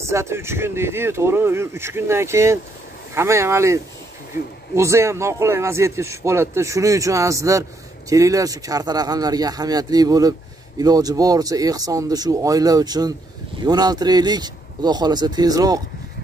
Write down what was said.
Izzati 3 kun deydi-yu, to'g'rimi? 3 kundan keyin hamma ham haligi o'zi ham noqulay vaziyatga tushib qoladida. Shuning uchun azizlar, kelinglar, shu karta raqamlarga ahamiyatli bo'lib, iloji boricha ehsonni shu oila uchun yo'naltiraylik. Xudo xolasa tezroq.